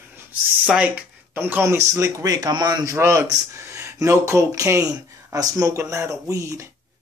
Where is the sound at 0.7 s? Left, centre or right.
Centre.